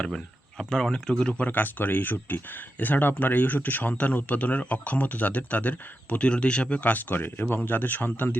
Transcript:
পারবেন। আপনার অনেক রোগের উপরে কাজ করে এই ওষুধটি। এছাড়া আপনার এই ওষুধটি সন্তান উৎপাদনের অক্ষমতা যাদের, তাদের প্রতিরোধী হিসাবে কাজ করে এবং যাদের সন্তান।